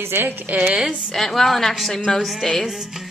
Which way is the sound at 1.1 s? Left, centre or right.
Centre.